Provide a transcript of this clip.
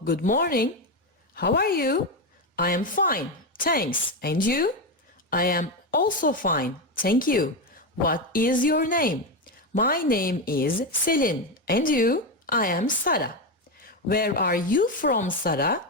Good morning. How are you? I am fine, thanks. And you? I am also fine, thank you. What is your name? My name is Selin. And you? I am Sara. Where are you from, Sara?